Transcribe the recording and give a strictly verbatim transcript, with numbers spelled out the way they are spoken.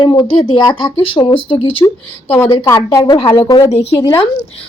এর মধ্যে দেয়া থাকে সমস্ত কিছু। তো আমাদের কার্ডটা একবার ভালো করে দেখিয়ে দিলাম।